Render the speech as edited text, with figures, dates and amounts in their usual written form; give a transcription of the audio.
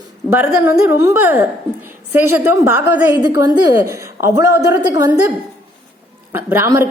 பரதன் வந்து ரொம்ப சேஷத்துவம் பாகவத இதுக்கு வந்து அவ்வளோ தூரத்துக்கு வந்து பிராமருக்கு.